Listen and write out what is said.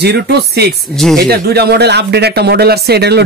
0 to 6। এটা দুইটা model update একটা মডেল আসছে, এটা হলো।